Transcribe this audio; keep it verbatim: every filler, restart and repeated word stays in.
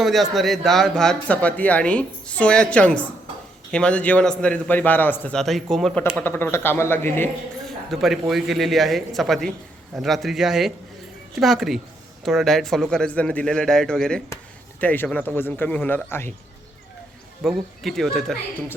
मध्ये असणार आहे डाळ, भात, चपाती आणि सोया चंक्स. हे माझं जेवण असणार आहे दुपारी बारा वाजताचं. आता ही कोमल पटा पटा पटा पटा कामाला लागलेली आहे. दुपारी पोळी केलेली आहे, चपाती आणि रात्री जी आहे ती भाकरी. थोडा डाएट फॉलो करायचं, त्यांना दिलेलं डाएट वगैरे, त्या हिशोबाने आता वजन कमी होणार आहे. बघू किती होतं. तर तुमचं.